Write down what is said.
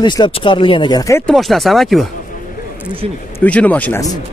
Ishlab chiqarilgan ekan. Qayerda mashinasi amaki bu? Uchini mashinasi.